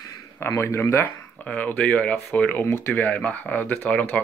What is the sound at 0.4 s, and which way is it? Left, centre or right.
Speech, left.